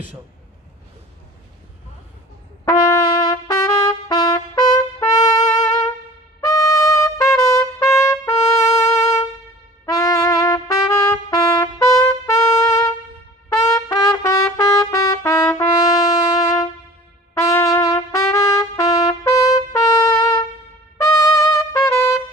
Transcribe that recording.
Iso.